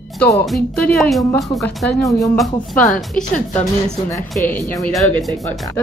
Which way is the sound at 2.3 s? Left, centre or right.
Centre.